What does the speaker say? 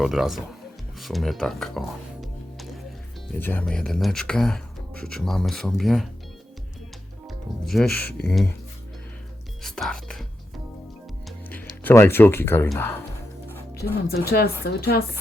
Od razu. W sumie tak, o. Jedziemy jedyneczkę, przytrzymamy sobie tu gdzieś i start. Trzymaj kciuki, Karolina. Trzymam cały czas, cały czas.